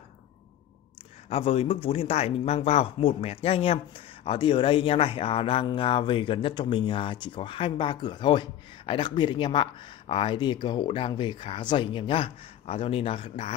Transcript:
Với mức vốn hiện tại mình mang vào 1 mét nhá anh em. Thì ở đây anh em này đang về gần nhất cho mình chỉ có 23 cửa thôi. Đặc biệt anh em ạ. Thì cơ hội đang về khá dày anh em nhá. Cho nên là đá.